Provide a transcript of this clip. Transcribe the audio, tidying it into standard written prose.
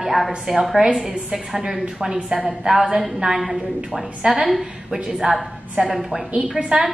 The average sale price is $627,927, which is up 7.8%.